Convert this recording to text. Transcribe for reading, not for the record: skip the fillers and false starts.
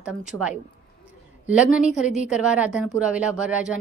માતમ છવાયું. લગ્નની ખરીદી કરવા રાધનપુર આવેલા વરરાજાની.